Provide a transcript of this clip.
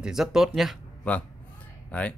Thì rất tốt nhé. Vâng. Đấy.